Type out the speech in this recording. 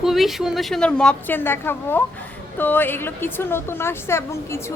খুবই সুন্দর সুন্দর মপ চেন দেখাবো। তো এগুলো কিছু নতুন আসছে এবং কিছু